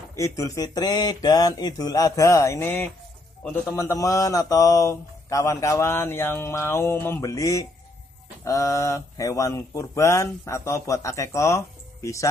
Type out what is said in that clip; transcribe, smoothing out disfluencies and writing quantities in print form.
Idul Fitri dan Idul Adha. Ini untuk teman-teman atau kawan-kawan yang mau membeli hewan kurban atau buat akikoh bisa.